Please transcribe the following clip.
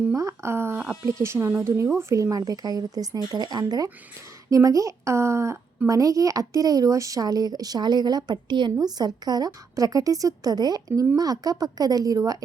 ನಿಮ್ಮ ಅಪ್ಲಿಕೇಶನ್ ಅನ್ನೋದು ನೀವು ಫಿಲ್ ಮಾಡಬೇಕಾಗಿರುತ್ತೆ ಸ್ನೇಹಿತರೆ. ಅಂದರೆ ನಿಮಗೆ ಮನೆಗೆ ಹತ್ತಿರ ಇರುವ ಶಾಲೆಗಳ ಪಟ್ಟಿಯನ್ನು ಸರ್ಕಾರ ಪ್ರಕಟಿಸುತ್ತದೆ. ನಿಮ್ಮ ಅಕ್ಕಪಕ್ಕದಲ್ಲಿರುವ.